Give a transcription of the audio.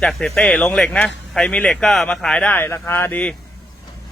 จากเสเต้ลงเหล็กนะ ใครมีเหล็กก็มาขายได้ราคาดี